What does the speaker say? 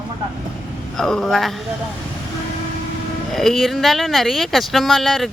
இருந்தாலும் நிறைய கஷ்டமாலாம் இருக்குது.